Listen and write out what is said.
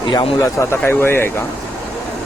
या मुलाचं आता काही वय आहे का?